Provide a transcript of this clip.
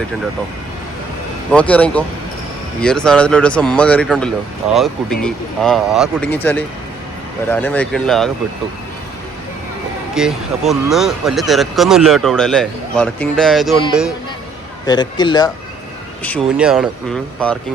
ഉണ്ട് കേട്ടോ. നോക്കി ഇറങ്ങിക്കോ. ഈ ഒരു സാധനത്തിൽ ഒരു ദിവസം ഉമ്മ കയറിയിട്ടുണ്ടല്ലോ, ആകെ കുടുങ്ങി. ആ കുടുങ്ങിച്ചാൽ വരാനും വയ്ക്കണില്ല, ആകെ പെട്ടു. ഓക്കെ, അപ്പോൾ ഒന്ന് വലിയ തിരക്കൊന്നുമില്ല കേട്ടോ ഇവിടെ അല്ലേ? വർക്കിംഗ് ഡേ ആയതുകൊണ്ട് തിരക്കില്ല, ശൂന്യമാണ്. പാർക്കിംഗ്.